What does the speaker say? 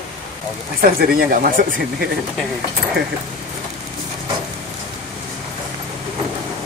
Asal jarinya nggak masuk sini.